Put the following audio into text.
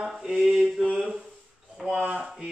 Et 2, 3 et.